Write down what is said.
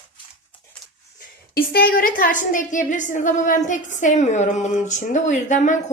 İsteğe göre tarçın da ekleyebilirsiniz ama ben pek sevmiyorum bunun içinde. O yüzden ben